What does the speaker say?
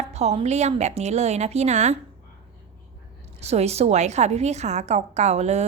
พร้อมเลี่ยมแบบนี้เลยนะพี่นะ สวยๆค่ะพี่ๆขาเก่าๆเล